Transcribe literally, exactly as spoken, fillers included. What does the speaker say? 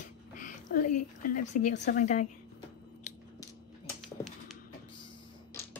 Wala ko sige usab ang dagan.